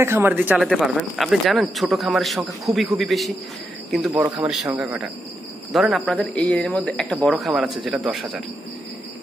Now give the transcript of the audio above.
খামার দিয়ে চালাতে পারবেন। আপনি জানেন ছোট খামারের সংখ্যা খুবই খুবই বেশি, কিন্তু বড় খামারের সংখ্যা কয়টা? ধরেন আপনাদের এই এরিয়ার মধ্যে একটা বড় খামার আছে যেটা 10,000।